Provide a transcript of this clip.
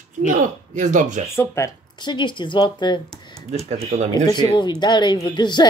No, jest dobrze. Super. 30 zł. Dyszka tylko na minusie. Jak to się mówi dalej w grze.